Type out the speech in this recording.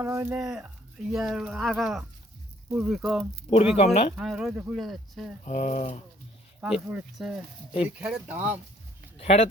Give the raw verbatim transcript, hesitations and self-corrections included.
হইলে ইয়ার আগা পূর্বি কম। পূর্বি কম না? হ্যাঁ, রোদে পুড়ে যাচ্ছে। ও। পান পুড়ছে। এই খেড়ের দাম। খেড়ে।